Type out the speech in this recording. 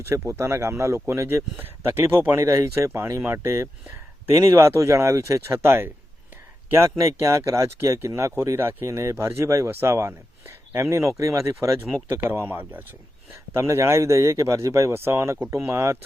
છે. પોતાના ગામના લોકોને જે તકલીફો પડી રહી છે પાણી માટે તેની જ વાતો જણાવી છે. છતાંય ક્યાંક ને ક્યાંક રાજકીય કિન્નાખોરી રાખીને ભારજીભાઈ વસાવાને એમની નોકરીમાંથી ફરજ મુક્ત કરવામાં આવ્યા છે. તમને જણાવી દઈએ કે ભારજીભાઈ વસાવાના કુટુંબમાં